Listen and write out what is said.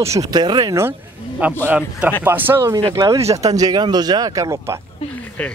Sus terrenos, han traspasado Mina Clavero y ya están llegando ya a Carlos Paz.